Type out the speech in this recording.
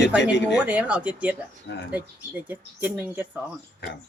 ฝันเห็นหมูเด้ มันออก 77 อะ ได้ 7 71 72 อะ ครับ